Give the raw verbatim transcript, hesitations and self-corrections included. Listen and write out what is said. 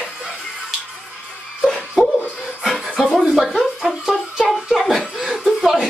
Ooh, her phone is like, chop, chop, chop, chop. This like.